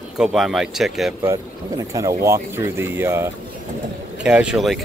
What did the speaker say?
Go buy my ticket, but I'm going to kind of walk through the casually.